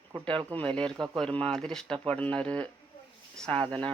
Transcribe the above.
കുട്ടികൾക്കും വലിയവർക്കൊക്കെ ഒരുമാതിരി ഇഷ്ടപ്പെടുന്നൊരു സാധനമാണ്.